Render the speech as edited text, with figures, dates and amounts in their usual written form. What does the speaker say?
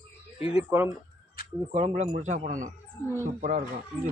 இது குழம்புல முழுசாக போடணும், சூப்பராக இருக்கும் இது.